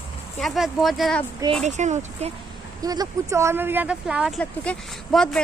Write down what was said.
यहाँ पर बहुत ज़्यादा अपग्रेडेशन हो चुके हैं, ये मतलब कुछ और में भी ज़्यादा फ्लावर्स लग चुके हैं, बहुत बड़ा।